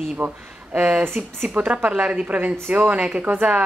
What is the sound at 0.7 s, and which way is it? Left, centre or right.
Speech, right.